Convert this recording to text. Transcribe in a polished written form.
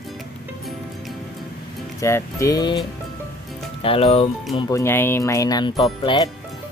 Jadi kalau mempunyai mainan poplet